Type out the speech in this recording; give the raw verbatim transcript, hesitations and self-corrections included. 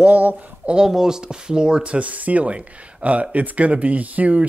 Wall, almost floor to ceiling. Uh, it's gonna be huge.